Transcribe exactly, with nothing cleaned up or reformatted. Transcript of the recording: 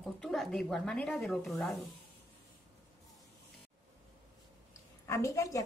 Costura, de igual manera del otro lado. Amigas, ya